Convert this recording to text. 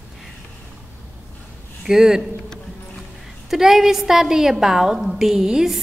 Good. Today we study about these.